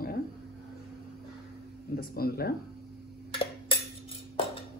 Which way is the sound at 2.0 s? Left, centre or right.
Left.